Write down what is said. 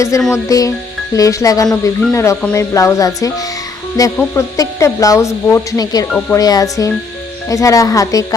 এর মধ্যে লেস লাগানো বিভিন্ন রকমের ব্লাউজ আছে। দেখো প্রত্যেকটা ব্লাউজ বোট নেকের ওপরে আছে। এছাড়া হাতে।